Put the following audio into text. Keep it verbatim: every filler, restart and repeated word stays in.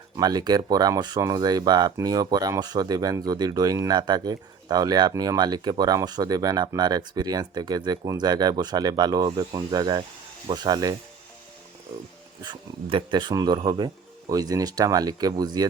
মালিকের পরামর্শ অনুযায়ী বা আপনিও পরামর্শ দেবেন, যদি ড্রয়িং না থাকে তাহলে আপনিও মালিককে পরামর্শ দেবেন আপনার এক্সপিরিয়েন্স থেকে যে কোন জায়গায় বসালে ভালো হবে, কোন জায়গায় বসালে দেখতে সুন্দর হবে, ওই জিনিসটা মালিককে বুঝিয়ে।